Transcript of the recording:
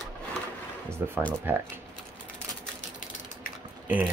Is the final pack.